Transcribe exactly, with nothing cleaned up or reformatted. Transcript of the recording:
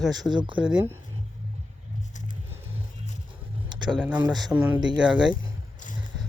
দেখার সুযোগ করে দিন। চলেন আমরা সামনের দিকে আগাই।